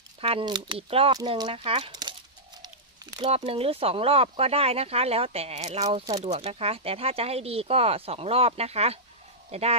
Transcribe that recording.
พันอีกรอบหนึ่งนะคะ อีกรอบหนึ่งหรือสองรอบก็ได้นะคะ แล้วแต่เราสะดวกนะคะ แต่ถ้าจะให้ดีก็สองรอบนะคะ จะได้